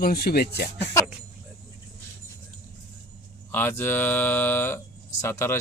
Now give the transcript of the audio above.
शुभेच्छा. आज सातारा.